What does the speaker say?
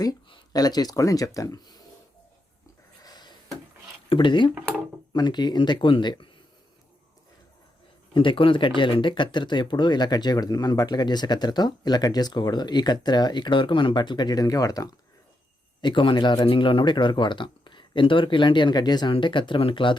ఎలా చేసుకోవాలో నేను చెప్తాను. ఇప్పుడు ఇది మనకి ఇంత ఎక్కువ ఉంది. ఇంత ఎక్కువ ఉన్నది కట్ చేయాలంటే కత్తెరతో ఎప్పుడు ఇలా కట్ చేయకూడదు. మనం బట్టలు కట్ చేసే కత్తెరతో ఇలా కట్ చేసుకోకూడదు. ఈ కత్తెర ఇక్కడ వరకు మనం బట్టలు కట్ చేయడానికి వాడతాం. ఎక్కువ మనం ఇలా రన్నింగ్లో ఉన్నప్పుడు ఇక్కడ వరకు వాడతాం. ఎంతవరకు ఇలాంటివి కట్ చేసామంటే కత్తెర మన క్లాత్.